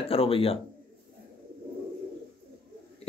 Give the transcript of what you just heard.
करो भैया।